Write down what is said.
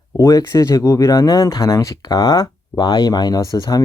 5x제곱이라는 단항식과 y-3.